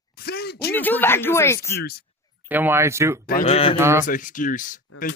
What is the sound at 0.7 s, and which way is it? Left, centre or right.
Speech, centre.